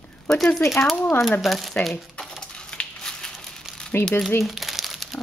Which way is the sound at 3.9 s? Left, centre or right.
Left.